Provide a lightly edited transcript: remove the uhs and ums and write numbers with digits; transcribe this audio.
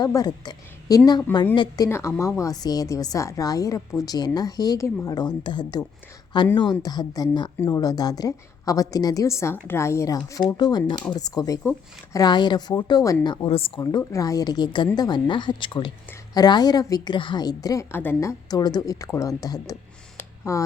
ಬರುತ್ತೆ. ಇನ್ನು ಮಣ್ಣೆತ್ತಿನ ಅಮಾವಾಸ್ಯೆಯ ದಿವಸ ರಾಯರ ಪೂಜೆಯನ್ನು ಹೇಗೆ ಮಾಡುವಂತಹದ್ದು ಅನ್ನುವಂತಹದ್ದನ್ನು ನೋಡೋದಾದರೆ, ಅವತ್ತಿನ ದಿವಸ ರಾಯರ ಫೋಟೋವನ್ನು ಒರೆಸ್ಕೋಬೇಕು. ರಾಯರ ಫೋಟೋವನ್ನು ಒರೆಸ್ಕೊಂಡು ರಾಯರಿಗೆ ಗಂಧವನ್ನು ಹಚ್ಕೊಳ್ಳಿ. ರಾಯರ ವಿಗ್ರಹ ಇದ್ದರೆ ಅದನ್ನು ತೊಳೆದು ಇಟ್ಕೊಳ್ಳುವಂತಹದ್ದು.